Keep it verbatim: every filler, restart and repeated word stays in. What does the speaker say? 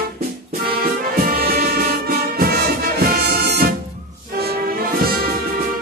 (no speech)